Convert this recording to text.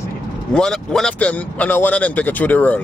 One of them, and one of them take you through the world.